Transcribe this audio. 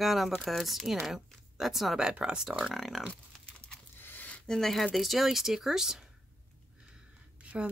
Got them because, you know, that's not a bad price, $1.99. Then they have these jelly stickers from